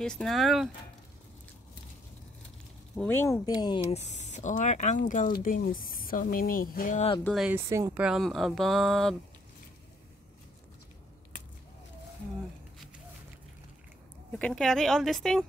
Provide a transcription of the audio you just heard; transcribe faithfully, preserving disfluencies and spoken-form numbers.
Ng wing beans or angle beans. So many here, blessing from above. Hmm. You can carry all this thing.